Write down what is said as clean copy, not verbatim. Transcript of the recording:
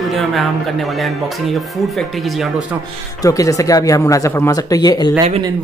Video में हम करने वाले हैं अनबॉक्सिंग ये फूड फैक्ट्री की। जी हाँ दोस्तों, जो कि जैसे कि आप यहाँ मुलाहिज़ा फरमा सकते हो, ये 11 in